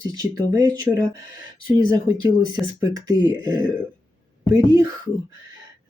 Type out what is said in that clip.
Чи то вечора. Сьогодні захотілося спекти пиріг.